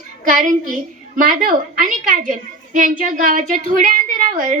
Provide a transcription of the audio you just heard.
कारण की माधव आणि काजल यांच्या गावाच्या थोड्या अंतरावर.